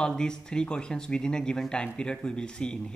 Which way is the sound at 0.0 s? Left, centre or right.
Centre.